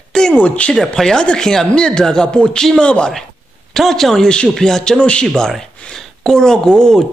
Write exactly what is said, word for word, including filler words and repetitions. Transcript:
သင့်ကိုချစ်တဲ့ဘုရားသခင်ကမေတ္တာကပိုကြီးမားပါတယ်။ဒါကြောင့်ယေရှုဘုရားကျွန်တော်ရှိပါတယ်။ကိုယ်တော်ကို။